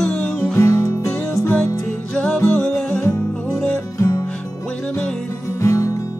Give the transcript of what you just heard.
Feels like deja vu. Hold up, wait a minute.